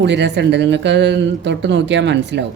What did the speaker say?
പുളിരസമുണ്ട്. നിങ്ങൾക്ക് തൊട്ട് നോക്കിയാൽ മനസ്സിലാവും.